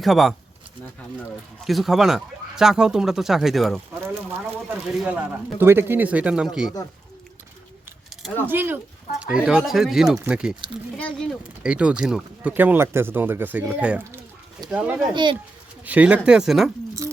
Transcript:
খাবা? কিছু খাবা না? চা খাও, তোমরা তো চা খাইতে পারো। তুমি এটা কি নিছো? এটার নাম কি? এইটা হচ্ছে ঝিনুক নাকি? এইটাও ঝিনুক। তো কেমন লাগতে আছে তোমাদের কাছে এগুলো খাইয়া? সেই লাগতে আছে না?